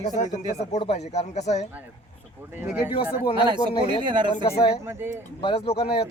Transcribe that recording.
कसं आहे, तुमचा सपोर्ट पाहिजे, कारण कसं आहे, निगेटिव्ह असं बोलणार कोण नाही, पण कसं आहे, बऱ्याच लोकांना.